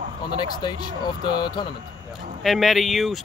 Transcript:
on the next stage of the tournament. And Matty, you